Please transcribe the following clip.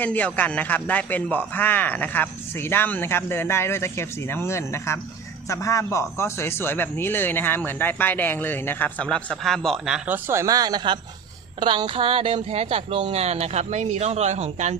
ช่นเดียวกันนะครับ ได้เป็นเบาะผ้านะครับ สีดำนะครับ เดินได้ด้วยตะเข็บสีน้ำเงินนะครับ สภาพเบาะก็สวยๆแบบนี้เลยนะคะ เหมือนได้ป้ายแดงเลยนะครับสำหรับสภาพเบาะนะรถสวยมากนะครับ หลังคาเดิมแท้จากโรงงานนะครับ ไม่มีร่องรอยของการ